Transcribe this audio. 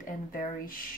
And very